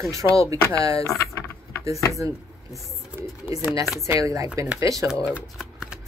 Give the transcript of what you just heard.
Control because this isn't necessarily like beneficial or.